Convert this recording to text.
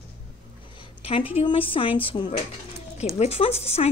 Time to do my science homework. Okay, which one's the science?